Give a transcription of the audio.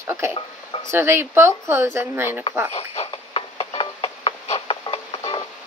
Okay, so they both close at 9 o'clock.